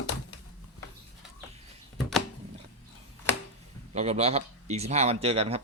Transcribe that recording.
เราเรียบร้อยครับ อีก15วันเจอกันครับ